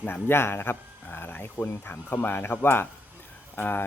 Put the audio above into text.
นามหญ้านะครับหลายคนถามเข้ามานะครับว่า